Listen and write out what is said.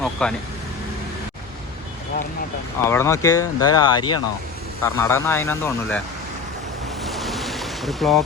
നോക്കാൻ. അവിടെ നോക്കിയേ, എന്തായാലും ആര്യാണോ? കർണാടക നായനാന്ന് തോന്നുന്നല്ലേ. ഒരു ക്ലോക്ക്.